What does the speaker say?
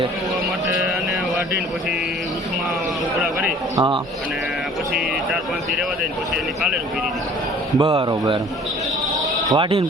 માટે અને વાઢીને પછી ઉથમાં ઉકળા કરી અને પછી 4-5 દી રહેવા દઈને પછી એની કાલેરું કરી દીધી. બરોબર, વાઢીને.